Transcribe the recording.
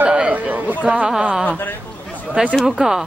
大丈夫か。大丈夫か。